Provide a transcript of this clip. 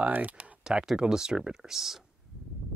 Tactical Distributors.